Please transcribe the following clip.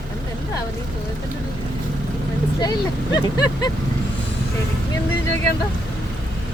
എന്താ നീ ചോദിച്ചിട്ട് മനസ്സിലായില്ല. ശരിക്കും എന്തിനു ചോദിക്കണ്ട.